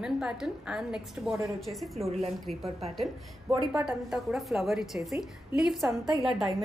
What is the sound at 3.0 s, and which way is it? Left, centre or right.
A woman's voice, centre.